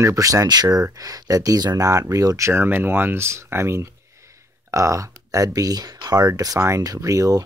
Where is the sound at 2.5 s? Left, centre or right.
Right.